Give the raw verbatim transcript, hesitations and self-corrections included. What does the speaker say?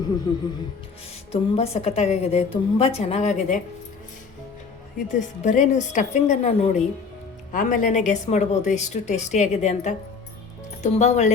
ತುಂಬ ಸಖತ್ತಾಗಿದೆ, ತುಂಬ ಚೆನ್ನಾಗಾಗಿದೆ ಇದು. ಬರೀ ನೀವು ಸ್ಟಫಿಂಗನ್ನು ನೋಡಿ ಆಮೇಲೆ ಗೆಸ್ ಮಾಡ್ಬೋದು ಎಷ್ಟು ಟೇಸ್ಟಿಯಾಗಿದೆ ಅಂತ. ತುಂಬ ಒಳ್ಳೆ.